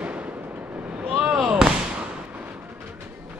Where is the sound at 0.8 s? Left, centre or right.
Right.